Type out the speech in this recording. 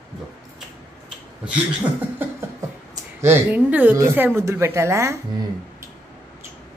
రెండు ఒకేసారి ముద్దులు పెట్టాలా?